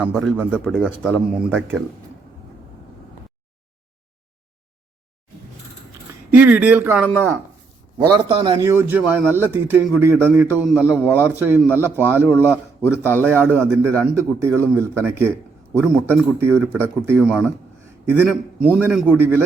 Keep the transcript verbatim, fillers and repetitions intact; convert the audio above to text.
നമ്പറിൽ ബന്ധപ്പെടുക. സ്ഥലം മുണ്ടയ്ക്കൽ. ഈ വീഡിയോയിൽ കാണുന്ന വളർത്താൻ അനുയോജ്യമായ നല്ല തീറ്റയും കൂടി ഇടനീട്ടവും നല്ല വളർച്ചയും നല്ല പാലുമുള്ള ഒരു തള്ളയാടും അതിന്റെ രണ്ട് കുട്ടികളും വിൽപ്പനയ്ക്ക്. ഒരു മുട്ടൻ കുട്ടിയും ഒരു പിടക്കുട്ടിയുമാണ്. ഇതിനും മൂന്നിനും കൂടി വില.